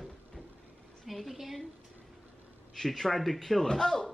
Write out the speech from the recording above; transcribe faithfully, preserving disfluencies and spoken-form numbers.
Say it again. She tried to kill us. Oh.